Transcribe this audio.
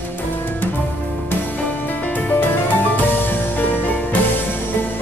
(no speech)